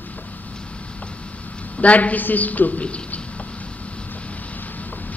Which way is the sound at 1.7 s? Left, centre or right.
Left.